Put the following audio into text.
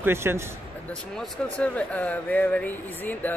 Questions? The small skills were very easy.